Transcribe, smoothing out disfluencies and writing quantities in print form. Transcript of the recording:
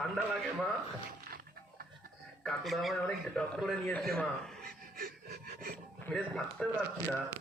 ঠান্ডা লাগে মা। কাকুরা আমায় অনেক যত্ন করে নিয়ে এসছে মা, আমি থাকতে পারছি না।